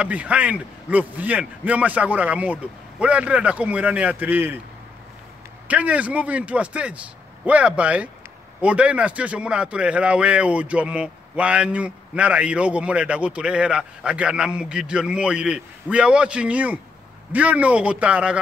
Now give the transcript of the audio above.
Behind Luvien nĩo macagũraga mũndũ. Ũrĩa ndĩrenda kũmwĩra nĩ atĩrĩrĩ, Kenya is moving to a stage whereby ũdynasty ũcio mũratũrehera we ũnjomo wanyu na Raila ũguo mũrenda gũtũrehera anga na Gideon Moi rĩ, we are watching you. Do you know gũtaraga?